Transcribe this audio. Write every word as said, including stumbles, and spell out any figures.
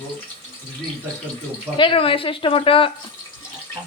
ರುಚಿಗೆ ತಕ್ಕಂತೆ ಉಪ್ಪು. ಹೇಳ್ರಮ್ಮ, ಎಷ್ಟೆಷ್ಟು ಟೊಮೊಟೊ?